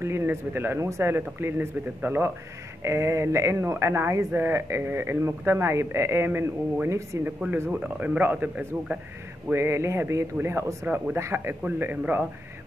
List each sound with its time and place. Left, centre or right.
0.0 s speech: right
9.5 s speech: right
11.6 s speech: centre